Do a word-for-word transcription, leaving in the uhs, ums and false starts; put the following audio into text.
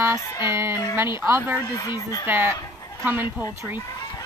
S and many other diseases that come in poultry.